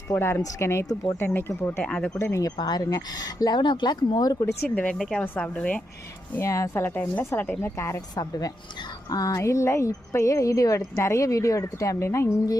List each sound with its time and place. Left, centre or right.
0.1 s speech: left
1.8 s speech: centre
2.1 s speech: left
2.6 s speech: left
4.7 s speech: centre
4.9 s a woman's voice: centre
5.2 s speech: centre
6.4 s speech: left
7.6 s speech: left
8.1 s a woman's voice: left